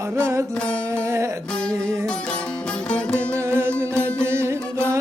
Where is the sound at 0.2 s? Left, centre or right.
Right.